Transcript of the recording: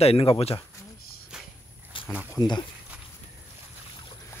있는가 보자. 아나콘다.